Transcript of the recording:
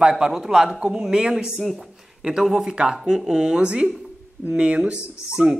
Vai para o outro lado como menos 5. Então, eu vou ficar com 11 menos 5.